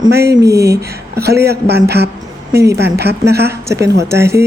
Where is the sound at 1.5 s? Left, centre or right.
Right.